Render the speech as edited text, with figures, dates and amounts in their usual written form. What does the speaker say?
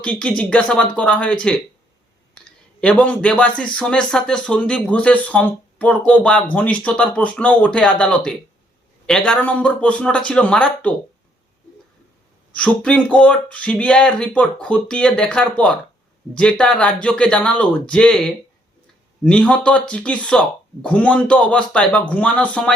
কি কি জিজ্ঞাসাবাদ করা হয়েছে এবং দেবাশিস সোমের সাথে সন্দীপ ঘোষের সম্পর্ক বা ঘনিষ্ঠতার প্রশ্নও ওঠে আদালতে। 11 নম্বর প্রশ্নটা ছিল মারাত্মক। সুপ্রিম কোর্ট সিবিআইয়ের রিপোর্ট খতিয়ে দেখার পর যেটা রাজ্যকে জানালো যে নিহত চিকিৎসক ঘুমন্ত অবস্থায় বা ঘুমানোর সময়।